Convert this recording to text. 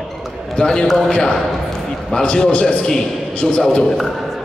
Daniel Mąka, Marcin Olszewski, rzut z autu.